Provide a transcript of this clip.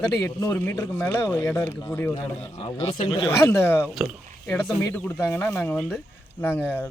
கிட்டத்தட்ட 800 மீட்டருக்கு மேலே இடம் இருக்கக்கூடிய ஒரு இடம். அந்த இடத்த மீட்டு கொடுத்தாங்கன்னா நாங்கள்.